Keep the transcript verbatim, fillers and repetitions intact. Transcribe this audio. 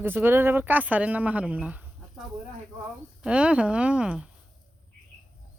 কিছু করে আবার কাছারে না মাহারুম না। হ্যাঁ হ্যাঁ।